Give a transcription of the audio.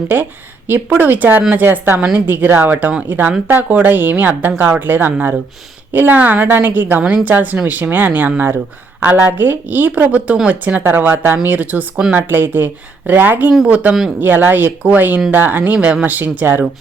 ఇప్పుడు విచారణ చేస్తామని దిగిరావటం ఇదంతా కూడా ఏమీ అర్థం కావట్లేదు అన్నారు. ఇలా అనడానికి గమనించాల్సిన విషయమే అని అన్నారు. అలాగే ఈ ప్రభుత్వం వచ్చిన తర్వాత మీరు చూసుకున్నట్లయితే ర్యాగింగ్ భూతం ఎలా ఎక్కువ అయిందా అని విమర్శించారు.